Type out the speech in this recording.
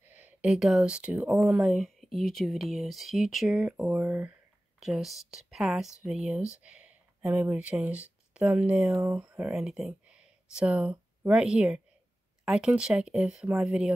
It goes to all of my YouTube videos, future or just past videos. I'm able to change thumbnail or anything. So right here, I can check if my video